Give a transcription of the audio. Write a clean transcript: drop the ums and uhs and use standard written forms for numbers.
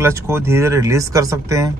Clutch को धीरे धीरे रिलीज कर सकते हैं।